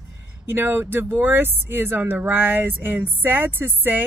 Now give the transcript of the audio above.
You know, divorce is on the rise, and sad to say,